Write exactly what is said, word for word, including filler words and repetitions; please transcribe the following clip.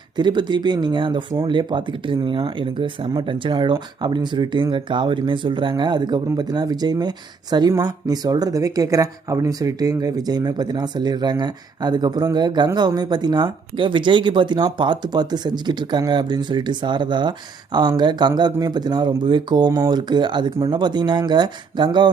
திருப்பி திருப்பி நீங்கள் அந்த ஃபோன்லேயே பார்த்துக்கிட்டு இருந்தீங்கன்னா எனக்கு செம்ம டென்ஷன் ஆகிடும் அப்படின்னு சொல்லிட்டு இங்கே காவேரியுமே சொல்கிறாங்க. அதுக்கப்புறம் பார்த்தீங்கன்னா விஜயுமே சரிம்மா நீ சொல்கிறதவே கேட்குறேன் அப்படின்னு சொல்லிட்டு இங்கே விஜயுமே பார்த்தீங்கன்னா சொல்லிடுறாங்க. அதுக்கப்புறம் இங்கே கங்காவுமே பார்த்தீங்கன்னா இங்கே விஜய்க்கு பார்த்தீங்கன்னா பார்த்து பார்த்து செஞ்சுக்கிட்டு இருக்காங்க அப்படின்னு சொல்லிட்டு சாரதா அவங்க கங்காவுக்குமே பார்த்தீங்கன்னா ரொம்பவே கோவமாகவும் இருக்குது. அதுக்கு முன்னே பார்த்தீங்கன்னா இங்கே கங்கா.